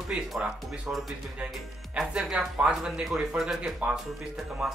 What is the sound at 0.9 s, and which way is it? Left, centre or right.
Speech, right.